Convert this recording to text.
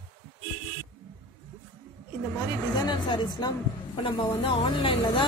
இந்த மாதிரி டிசைனர் சாரீஸ்லாம் இப்போ நம்ம வந்து ஆன்லைனில் தான்.